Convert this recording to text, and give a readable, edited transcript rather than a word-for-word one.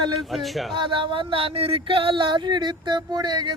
আচ্ছা। আর আমার নানির খালা সিঁড়িতে পড়ে গেছে।